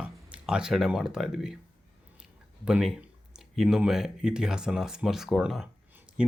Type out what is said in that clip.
ಆಚರಣೆ ಮಾಡ್ತಾಯಿದ್ವಿ. ಬನ್ನಿ, ಇನ್ನೊಮ್ಮೆ ಇತಿಹಾಸನ ಸ್ಮರಿಸ್ಕೊಳ್ಳೋಣ.